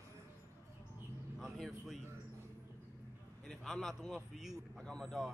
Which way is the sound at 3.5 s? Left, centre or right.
Centre.